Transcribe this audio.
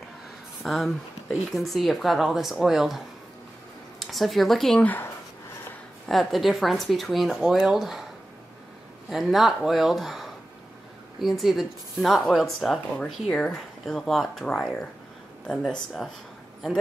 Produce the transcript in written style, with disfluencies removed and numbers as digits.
But you can see I've got all this oiled. So if you're looking at the difference between oiled and not oiled, you can see the not oiled stuff over here is a lot drier than this stuff. And